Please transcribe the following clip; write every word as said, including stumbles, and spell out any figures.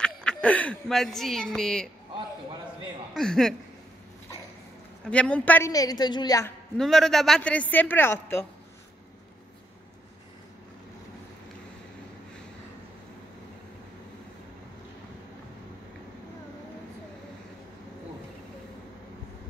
Ma Ginny. otto, guarda sveva. Abbiamo un pari merito, Giulia. Numero da battere è sempre otto.